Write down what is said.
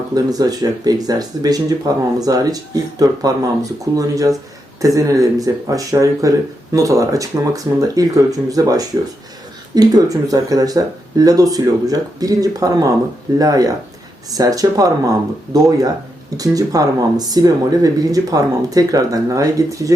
Parmaklarınızı açacak bir egzersiz. Beşinci parmağımız hariç ilk dört parmağımızı kullanacağız. Tezenelerimiz hep aşağı yukarı. Notalar açıklama kısmında. İlk ölçümüzle başlıyoruz. İlk ölçümüz arkadaşlar la do si olacak. Birinci parmağımı la'ya, serçe parmağımı do'ya, ikinci parmağımı si bemole ve birinci parmağımı tekrardan la'ya getirecek.